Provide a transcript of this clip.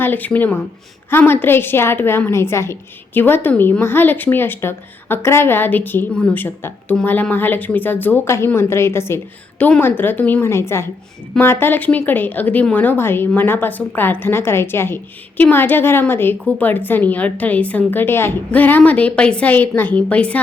महालक्ष्मी नमः हा मंत्र 108 वेळा म्हणायचा आहे किंवा तुम्ही महालक्ष्मी अष्टक 11 वेळा देखील म्हणू शकता. तुम्हाला महालक्ष्मीचा जो काही मंत्र येत असेल तो मंत्र तुम्ही म्हणायचा आहे. माता लक्ष्मीकडे अगदी मनोभावे मनापासून प्रार्थना करायची आहे की माझ्या घरामध्ये खूप अडचणी, अडथळे, संकटे आहे, घरामध्ये पैसा येत नाही, पैसा.